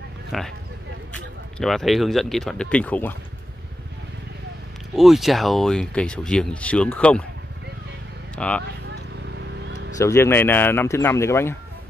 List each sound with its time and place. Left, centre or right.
0.3 s speech: centre
4.9 s speech: centre
8.4 s speech: centre
8.9 s a sound: right
9.9 s speech: centre